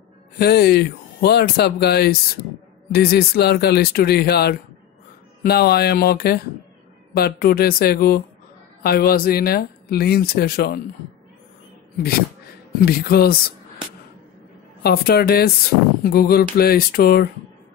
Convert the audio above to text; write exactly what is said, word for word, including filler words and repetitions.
Hey, what's up guys? This is Larkal Studio here. Now I am okay, but two days ago I was in a lean session because after this Google Play Store.